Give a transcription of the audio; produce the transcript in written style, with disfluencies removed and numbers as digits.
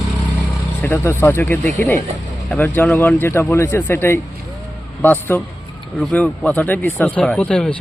সেটা তো সচোখে দেখিনি। এবার জনগণ যেটা বলেছে সেটাই বাস্তব রূপে কথাটাই বিশ্বাস করা। কোথায় হয়েছে?